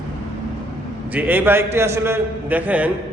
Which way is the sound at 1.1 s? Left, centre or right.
Centre.